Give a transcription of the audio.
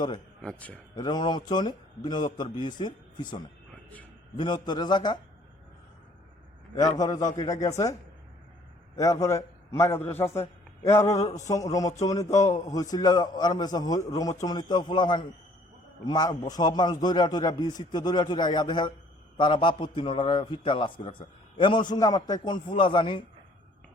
আচ্ছা। এটা রমচনি বিনোদ দত্তর বিএসির পিছনে। আচ্ছা। বিনোদ দত্তরের জায়গা। এরপরে যাক এটা গেছে, এরপরে মাইরা ধরে আছে। এর রমোচ্চমনি তো হয়েছিল আর রমোচ্চমনি তো ফুলাফান সব মানুষ দৌড়া টইরা বিএসিতে দৌড়া টইরা ইয়া দেখে তারা বাপ তিনোটারে ফিটটা লাশ করে রাখছে। এমন সঙ্গে আমার তাই কোন ফুলা জানি।